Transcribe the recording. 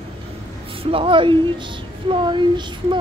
Fleisch, Fleisch, Fleisch.